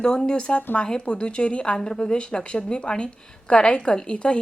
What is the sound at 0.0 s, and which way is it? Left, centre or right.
A woman's voice, left.